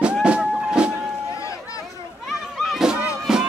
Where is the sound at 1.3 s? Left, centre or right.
Left.